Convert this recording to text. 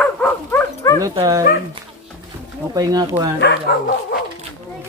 Hello, tay. Upay nga kuan.